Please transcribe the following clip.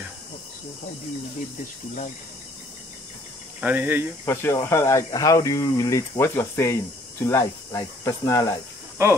So how do you relate this to life? I didn't hear you. For sure. Like, how do you relate what you are saying to life, like personal life? Oh.